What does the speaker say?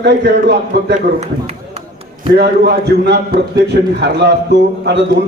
काही खेळाडू आत्महत्या करत नाही. खेळाडू हा जीवनात प्रत्येक क्षणी हारला असतो. आता दोन.